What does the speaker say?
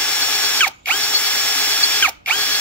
(no speech)